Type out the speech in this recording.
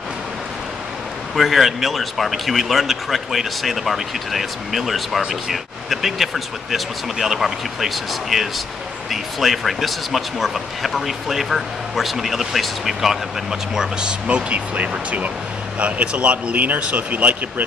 We're here at Miller's Barbecue. We learned the correct way to say the barbecue today. It's Miller's Barbecue. The big difference with this, with some of the other barbecue places, is the flavoring. This is much more of a peppery flavor, where some of the other places we've gone have been much more of a smoky flavor to them. It's a lot leaner, so if you like your